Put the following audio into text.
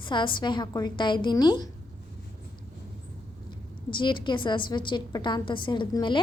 ಸಾಸಿವೆ ಹಾಕ್ಕೊಳ್ತಾ ಇದ್ದೀನಿ. ಜೀರಿಗೆ, ಸಾಸಿವೆ ಚಿಟ್ಪಟ ಅಂತ ಸಿಡಿದ್ಮೇಲೆ.